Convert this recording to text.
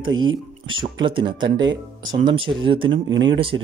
ഈ ശുക്ലത്തിന് തന്റെ സ്വന്തം ശരീരത്തിനും ഇണയുടെ ശരീരത്തിനും.